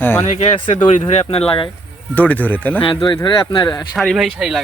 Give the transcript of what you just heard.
অনেকে আছে দড়ি ধরে আপনার লাগায়। দড়ি ধরে, তাই না? হ্যাঁ, দড়ি ধরে আপনার সারি ভাই সারি লাগায়।